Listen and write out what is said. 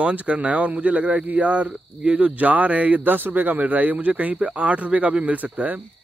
Launch करना है और मुझे लग रहा है कि यार ये जो जार है ये 10 रुपये का मिल रहा है, ये मुझे कहीं पे 8 रुपये का भी मिल सकता है।